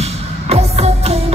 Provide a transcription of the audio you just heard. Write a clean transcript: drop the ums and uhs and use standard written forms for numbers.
Yes, I claim.